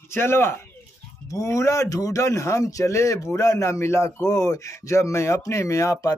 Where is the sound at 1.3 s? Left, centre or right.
Left.